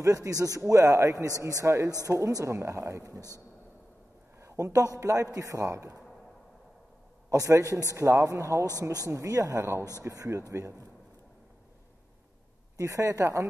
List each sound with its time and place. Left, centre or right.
0.0 s speech: right
4.4 s a sound: right
4.9 s speech: right
7.2 s speech: right
9.6 s speech: right
12.7 s speech: right